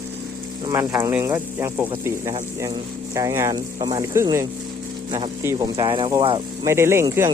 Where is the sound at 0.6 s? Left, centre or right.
Centre.